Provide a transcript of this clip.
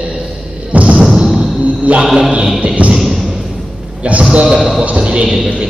L'ambiente è sempre. La seconda proposta di legge, perché